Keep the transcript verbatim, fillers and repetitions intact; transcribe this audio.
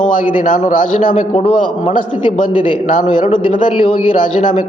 ನೋವಾಗಿದೆ. ನಾನು ರಾಜೀನಾಮೆ ಕೊಡುವ ಮನಸ್ಥಿತಿ ಬಂದಿದೆ. ನಾನು ಎರಡು ದಿನದಲ್ಲಿ ಹೋಗಿ ರಾಜೀನಾಮೆ.